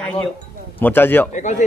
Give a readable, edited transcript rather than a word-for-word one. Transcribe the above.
Một chai rượu.